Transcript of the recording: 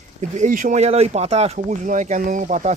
কিন্তু এই সময় যারা ওই পাতা সবুজ নয় কেন, পাতা